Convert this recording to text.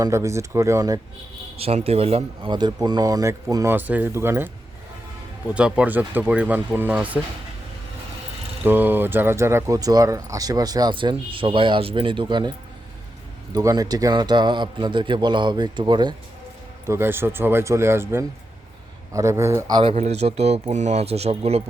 দোকানটা ভিজিট করে অনেক শান্তি পেলাম। আমাদের পণ্য অনেক পণ্য আছে এই দোকানে, পর্যাপ্ত পরিমাণ পণ্য আছে। তো যারা যারা কচুয়ার আশেপাশে আছেন সবাই আসবেন এই দোকানে। দোকানের ঠিকানাটা আপনাদেরকে বলা হবে একটু পরে। তো গাইস সবাই চলে আসবেন। RFL এর যত পণ্য আছে সবগুলো।